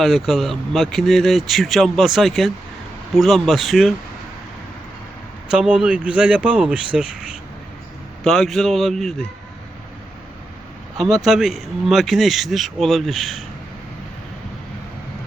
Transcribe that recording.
Alakalı. Makinede çift cam basarken buradan basıyor. Tam onu güzel yapamamıştır. Daha güzel olabilirdi. Ama tabi makine işidir, olabilir.